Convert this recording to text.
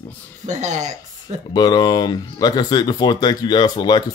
Facts. But like I said before, thank you guys for liking,